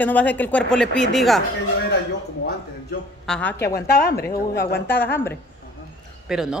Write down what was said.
Que no va a ser que el cuerpo le pida, diga. Es que yo era yo como antes, el yo. Ajá, que aguantaba hambre, o aguantaba hambre. Ajá. Pero no.